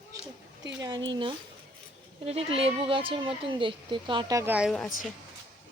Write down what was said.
সত্যি জানি না। এটা ঠিক লেবু গাছের মতন দেখতে, কাঁটা গায়ে আছে।